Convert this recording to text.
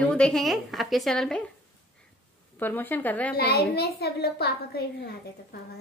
देखेंगे आपके चैनल पे, प्रमोशन कर रहे हैं। लाइव में सब लोग पापा को ही बुलाते थे, पापा।